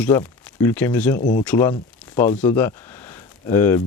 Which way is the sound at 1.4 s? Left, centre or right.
Centre.